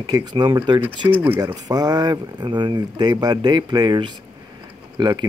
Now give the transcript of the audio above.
Kicks number 32, we got a 5, and underneath day by day players, lucky